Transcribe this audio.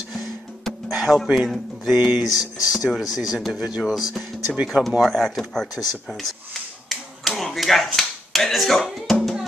Helping these students, these individuals, to become more active participants. Come on, big guy. Right, let's go.